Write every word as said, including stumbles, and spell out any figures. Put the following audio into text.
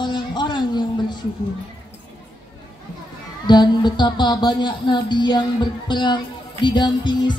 Orang-orang yang bersyukur. Dan betapa banyak nabi yang berperang didampingi.